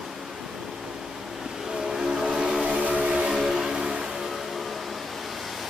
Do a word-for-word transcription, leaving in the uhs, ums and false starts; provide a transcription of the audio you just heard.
(no speech)